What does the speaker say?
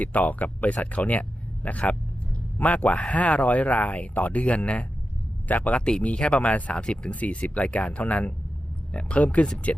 ติดต่อกับบริษัทเขาเนี่ยนะครับ มากกว่า 500 รายต่อเดือนนะ จากปกติมีแค่ประมาณ 30-40 รายการเท่านั้น เพิ่มขึ้น 17